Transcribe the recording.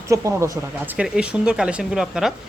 1500 টাকা। আজকের এই সুন্দর কালেকশনগুলো আপনারা